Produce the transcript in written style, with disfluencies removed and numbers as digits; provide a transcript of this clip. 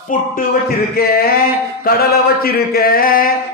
புட்டு வச்சிருக்கேன், கடலை வச்சிருக்கேன்.